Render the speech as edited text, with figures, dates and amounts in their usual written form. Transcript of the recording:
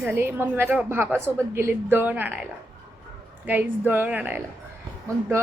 झाले. मग मी माझ्या भावासोबत गेले दळण आणायला गाईज, दळण आणायला. मग दळण.